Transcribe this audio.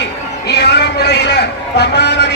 ഈ ആറന്മുളയില് പമ്പാനദി.